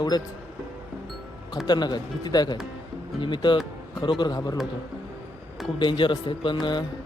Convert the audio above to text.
एवढेच खतरनाक आहेत, भीतीदायक आहेत. म्हणजे मी तर खरोखर घाबरलो होतो. खूप डेंजरस आहेत पण.